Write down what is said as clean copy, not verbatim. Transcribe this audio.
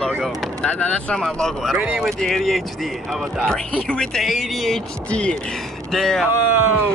Logo. That's not my logo at all. Brady with the ADHD. How about that? Brady with the ADHD. Damn. Oh.